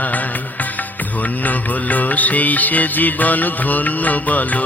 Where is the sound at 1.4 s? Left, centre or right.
Left.